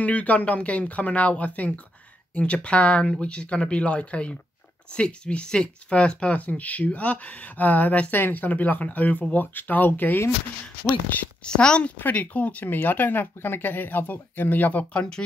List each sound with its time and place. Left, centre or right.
0.0 s speech: left
11.4 s a woman's voice: centre
12.0 s speech: left